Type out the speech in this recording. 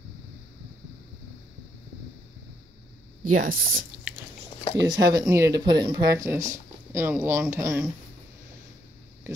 Yes. You just haven't needed to put it in practice in a long time.